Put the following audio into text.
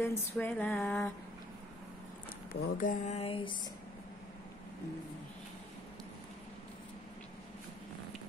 Valenzuela. Po guys.